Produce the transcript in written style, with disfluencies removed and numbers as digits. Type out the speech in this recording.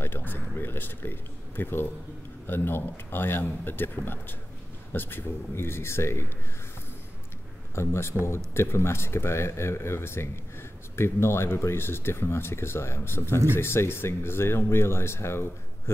I don't think realistically. People are not. I am a diplomat, as people usually say. I'm much more diplomatic about everything. People, not everybody's as diplomatic as I am. Sometimes they say things, they don't realise how